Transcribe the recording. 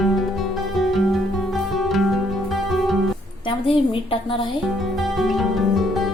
त्यामध्ये मीठ टाकणार आहे.